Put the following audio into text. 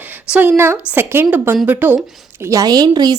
So ಇನ್ನು second ಬಂದ್ಬಿಟ್ಟು ಏನು.